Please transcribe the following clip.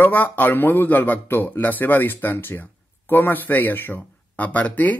Troba el mòdul del vector, la seva distància. Com es feia això? A partir